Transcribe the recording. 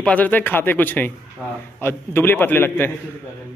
पास रहते हैं, खाते कुछ नहीं। हाँ। और दुबले पतले लगते हैं।